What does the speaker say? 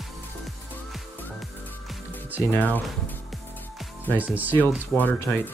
You can see now it's nice and sealed, it's watertight.